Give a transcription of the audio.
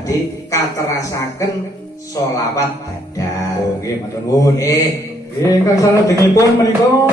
Katerasaken sholawat Badar. Oh nggih, matur nuwun. Nggih. Nggih, ingkang salajengipun menika.